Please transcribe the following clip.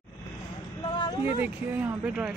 ये देखिए यहाँ पे ड्राई।